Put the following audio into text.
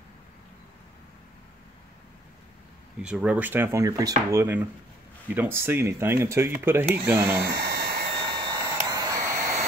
Use a rubber stamp on your piece of wood and you don't see anything until you put a heat gun on it.